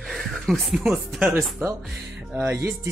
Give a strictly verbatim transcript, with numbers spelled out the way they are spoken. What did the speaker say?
Уснул, старый стал. А, есть.